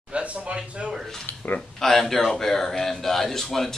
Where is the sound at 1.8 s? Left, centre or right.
Centre.